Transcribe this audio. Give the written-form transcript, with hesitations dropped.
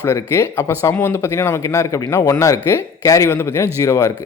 இருக்குது. அப்போ சம் வந்து பார்த்தீங்கன்னா நமக்கு என்ன இருக்குது அப்படின்னா ஒன்றா இருக்குது. கேரி வந்து பார்த்தீங்கன்னா ஜீரோவாக இருக்குது.